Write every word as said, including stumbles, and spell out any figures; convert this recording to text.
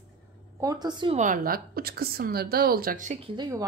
Ortası yuvarlak, uç kısımları da olacak şekilde yuvarlak.